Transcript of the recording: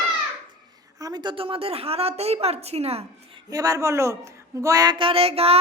আমি তো তোমাদের হারাতেই পারছি না। এবার বলো, গয়াকারে গা।